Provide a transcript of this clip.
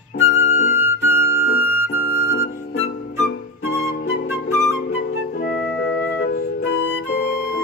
(no speech)